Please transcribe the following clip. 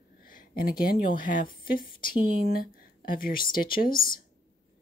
And again, you'll have 15 of your stitches.